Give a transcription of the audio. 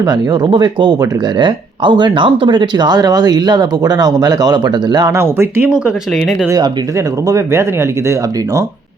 மேலேயும் ரொம்பவே கோவப்பட்டிருக்காரு. அவங்க நாம் தமிழர் கட்சிக்கு ஆதரவாக இல்லாதப்ப கூட நான் அவங்க மேலே கவலைப்பட்டதில்லை. ஆனால் அவங்க போய் திமுக கட்சியில் இணைந்தது அப்படின்றது எனக்கு ரொம்பவே வேதனை அளிக்குது அப்படின்னும்.